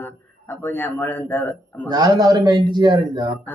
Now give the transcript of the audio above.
അപ്പൊ ഞമ്മളെന്താ? ഞാനൊന്നും അവരെ മൈൻഡ് ചെയ്യാറില്ല.